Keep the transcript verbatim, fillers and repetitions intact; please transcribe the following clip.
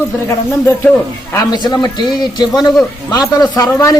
పిరకడన్నం పెట్టు, ఆ ముసలమ్మ టీ టిఫనుకు మాతలు సర్వాన్ని.